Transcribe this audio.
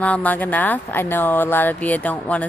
On long enough. I know a lot of you don't want to